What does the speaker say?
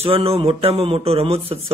વિશ્વનો મોટામાં મોટો રમતોત્સવ.